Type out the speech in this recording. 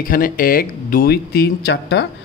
এখানে 1 2 3 4টা।